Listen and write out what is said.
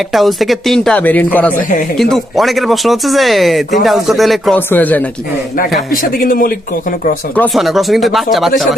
একটা হাউস থেকে তিনটা ভেরিয়েন্ট করা যায়, কিন্তু অনেকের প্রশ্ন হচ্ছে যে তিনটা হাউস করতে গেলে ক্রস হয়ে যায় নাকি? না, গাপ্পির সাথে কিন্তু মৌলিক কখনো ক্রস হবে ক্রস হয় না, ক্রস কিন্তু বাচ্চা বাচ্চা।